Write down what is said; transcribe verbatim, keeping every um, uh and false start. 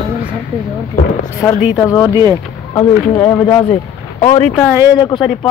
सर्दी तो जोर दी है। सर्दी तो जोर दी है अभी इतनी वजह से। और इतना ये देखो सारी।